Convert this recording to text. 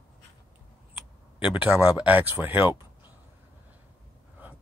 Every time I've asked for help,